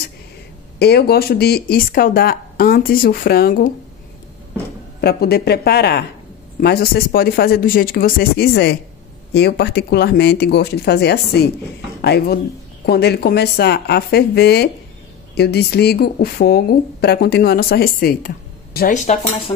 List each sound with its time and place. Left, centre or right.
0.7 s a woman's voice: left
5.0 s a woman's voice: left